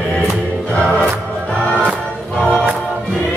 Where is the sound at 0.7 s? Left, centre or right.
Left.